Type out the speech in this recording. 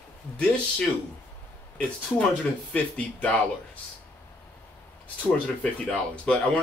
This shoe is $250. It's $250. But I want